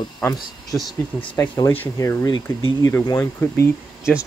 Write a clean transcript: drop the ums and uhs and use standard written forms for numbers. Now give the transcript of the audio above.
I'm just speaking speculation here. Really could be either one. Could be just